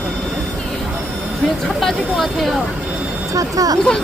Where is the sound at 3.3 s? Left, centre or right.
Right.